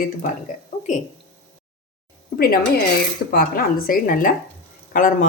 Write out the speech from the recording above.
சேர்த்து பாருங்கள். ஓகே, இப்படி நம்ம எடுத்து பார்க்கலாம். அந்த சைடு நல்லா கலர்.